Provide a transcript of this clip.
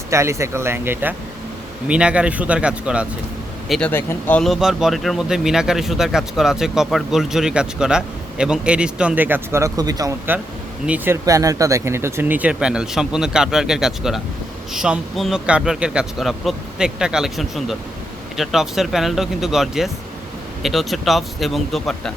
Stylish একটা লেহেঙ্গা। এটা মিনাকারি সুতার কাজ করা আছে। এটা দেখেন, অল ওভার বডিটার মধ্যে মিনাকারি সুতার কাজ করা আছে, কপার গোল্ড জরির কাজ করা এবং এডিস্টোন দিয়ে কাজ করা, খুবই চমৎকার। নিচের প্যানেলটা দেখেন, এটা হচ্ছে নিচের প্যানেল, সম্পূর্ণ কাটওয়ার্কের কাজ করা, সম্পূর্ণ কাটওয়ার্কের কাজ করা। প্রত্যেকটা কালেকশন সুন্দর। এটা টপসের প্যানেলটাও কিন্তু গর্জিয়াস। এটা হচ্ছে টপস এবং দোপাট্টা।